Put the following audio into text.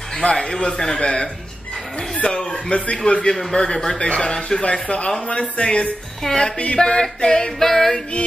Right, it was kind of bad. So Masika was giving Bergie a birthday shout out. She was like, so all I want to say is happy birthday, Bergie.